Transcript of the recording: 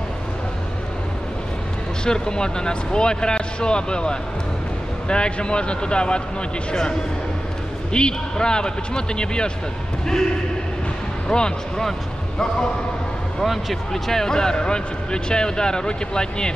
Уширку можно нас. Ой, хорошо было. Также можно туда воткнуть еще. И правый. Почему ты не бьешь-то? Ромчик, Ромчик. Ромчик, включай удары. Ромчик, включай удары. Руки плотнее.